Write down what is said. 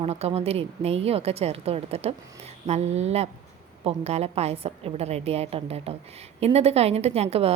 ഉണക്കമുന്തിരിയും നെയ്യും ഒക്കെ ചേർത്ത് കൊടുത്തിട്ട് നല്ല പൊങ്കാല പായസം ഇവിടെ റെഡി ആയിട്ടുണ്ട് കേട്ടോ. ഇന്നത് കഴിഞ്ഞിട്ട് ഞങ്ങൾക്ക്.